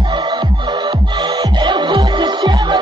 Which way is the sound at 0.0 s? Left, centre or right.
Right.